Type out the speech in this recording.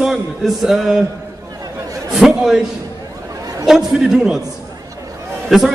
Song ist für euch und für die Donots. Der Song